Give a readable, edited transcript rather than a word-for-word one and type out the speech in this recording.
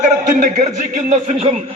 ത്തിന്റെ ഗർജിക്കുന്ന സിംഹം.